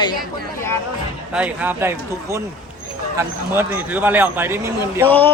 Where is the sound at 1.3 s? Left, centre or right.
Centre.